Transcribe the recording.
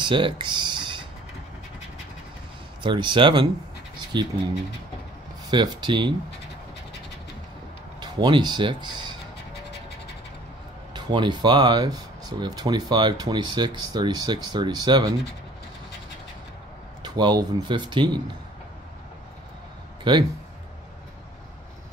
6, 37. Let's keep them 15, 26, 25. So we have 25, 26, 36, 37, 12, and 15. Okay.